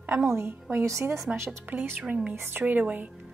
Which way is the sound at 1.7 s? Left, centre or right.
Right.